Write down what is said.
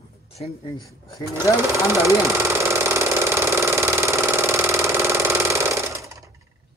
En general anda bien.